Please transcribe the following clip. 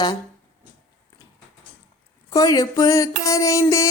கொழுப்பு கரைந்து.